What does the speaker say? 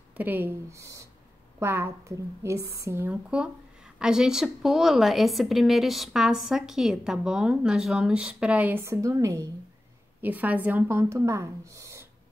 3, 4 e 5. A gente pula esse primeiro espaço aqui, tá bom? Nós vamos para esse do meio e fazer um ponto baixo.